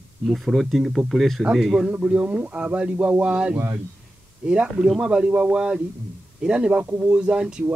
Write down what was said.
Mu floating population eyo. Anti Buli omu abalibwa waali. Waali. Era buli omu abalibwa waali, era ne bakubuuza nti.